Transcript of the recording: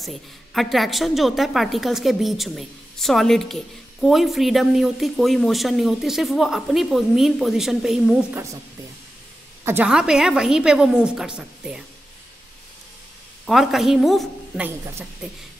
से। अट्रैक्शन जो होता है पार्टिकल्स के बीच में सॉलिड के, कोई फ्रीडम नहीं होती, कोई मोशन नहीं होती, सिर्फ वो अपनी मीन पोजीशन पे ही मूव कर सकते हैं, जहाँ पे है वहीं पे वो मूव कर सकते हैं और कहीं मूव नहीं कर सकते।